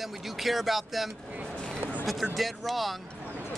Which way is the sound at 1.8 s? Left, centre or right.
Right.